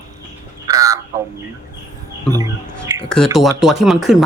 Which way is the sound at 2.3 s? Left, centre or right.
Centre.